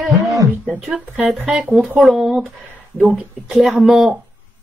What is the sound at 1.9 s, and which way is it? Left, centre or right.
Speech, centre.